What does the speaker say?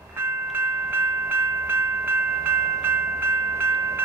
(no speech)